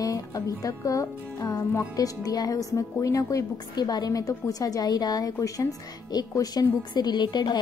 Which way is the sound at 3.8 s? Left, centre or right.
Left.